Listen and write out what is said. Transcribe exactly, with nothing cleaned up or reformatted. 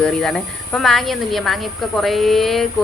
കയറിയതാണ്. അപ്പം മാങ്ങയൊന്നുമില്ല, മാങ്ങയൊക്കെ കുറേ.